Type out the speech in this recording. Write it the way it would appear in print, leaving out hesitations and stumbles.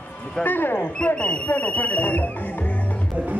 Ndio, twende, twende, twende, twende.